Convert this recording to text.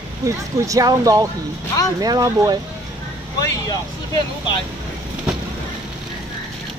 规车拢鲈鱼，是欲按怎卖？鲑鱼啊，4片500。